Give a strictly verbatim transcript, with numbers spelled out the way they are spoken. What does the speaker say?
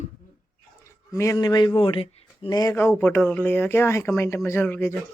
મીરની ભાઈ બહુ છે ને એક આવું પટોળું લઈ આવ્યા. કેવા હે, કમેન્ટમાં જરૂર કહેજો.